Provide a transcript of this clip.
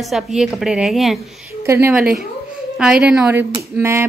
बस अब ये कपड़े रह गए हैं करने वाले आयरन, और मैं।